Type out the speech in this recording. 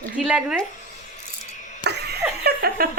কি লাগবে?